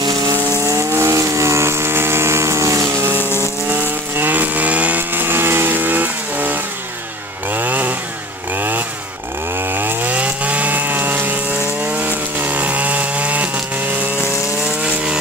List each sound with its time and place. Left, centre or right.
0.7 s vehicle: right
3.7 s chainsaw: right
10.1 s chainsaw: right
14.8 s chainsaw: right